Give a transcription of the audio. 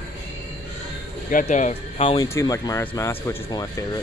Got the Halloween 2 Mike Myers mask, which is one of my favorite.